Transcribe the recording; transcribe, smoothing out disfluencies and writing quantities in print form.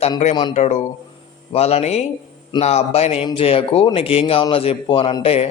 తండ్రి ఏమంటాడు, వాళ్ళని నా అబ్బాయిని ఏం చేయకు, నీకు ఏం కావాలో చెప్పు అని అంటే.